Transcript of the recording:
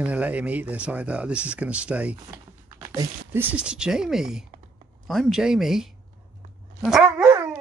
Going to let him eat this either. This is going to stay. This is to Jamie. I'm Jamie. That's...